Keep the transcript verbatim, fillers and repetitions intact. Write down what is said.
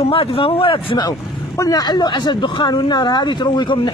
ما تفهموا ولا تسمعوا. قلنا علوا عسى الدخان والنار هذه ترويكم.